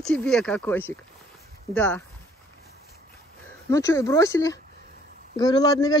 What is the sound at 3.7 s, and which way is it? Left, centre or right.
Speech, centre.